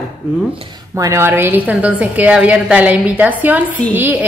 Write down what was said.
Bueno, Barbie, listo, entonces queda abierta la invitación. Sí. Y